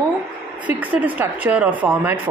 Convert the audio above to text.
Fixed structure or format for.